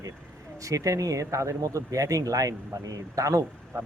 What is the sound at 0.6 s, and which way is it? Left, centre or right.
Speech, right.